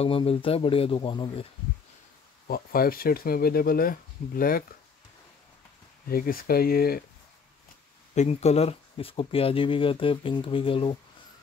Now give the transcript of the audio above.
में मिलता है बढ़िया दुकानों पे। 5 शेड्स में अवेलेबल है। ब्लैक, एक इसका ये पिंक कलर, इसको प्याजी भी कहते हैं, पिंक भी कह लो।